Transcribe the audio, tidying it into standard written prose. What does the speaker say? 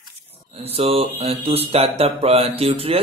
So to start the tutorial,